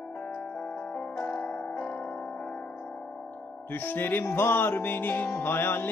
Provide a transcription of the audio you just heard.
Düşlerim var benim, hayallerim.